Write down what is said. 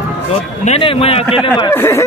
नहीं, मैं अकेले।